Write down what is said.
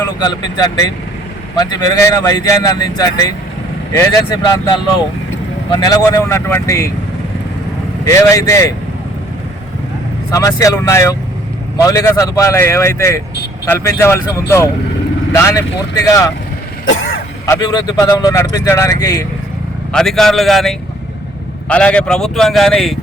కల్పించండి, మంచి మెరుగైన వైద్యాన్ని అందించండి. ఏజెన్సీ ప్రాంతాల్లో మరి నెలకొని ఉన్నటువంటి ఏవైతే సమస్యలు ఉన్నాయో, మౌలిక సదుపాయాలు ఏవైతే కల్పించవలసి ఉందో దాన్ని పూర్తిగా అభివృద్ధి పదంలో నడిపించడానికి అధికారులు కానీ అలాగే ప్రభుత్వం కానీ.